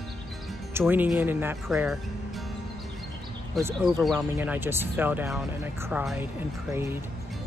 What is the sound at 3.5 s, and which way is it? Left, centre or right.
Speech, centre.